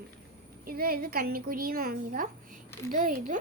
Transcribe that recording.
ഇത് കന്നിക്കുരിന്ന് വാങ്ങിയതാ. ഇത്.